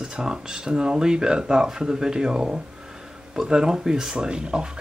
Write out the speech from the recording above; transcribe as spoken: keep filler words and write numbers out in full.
Attached, and then I'll leave it at that for the video. But then obviously off